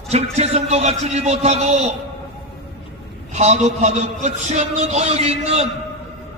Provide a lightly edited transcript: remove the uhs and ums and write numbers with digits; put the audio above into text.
정체성도 갖추지 못하고 파도 파도 끝이 없는 의혹이 있는.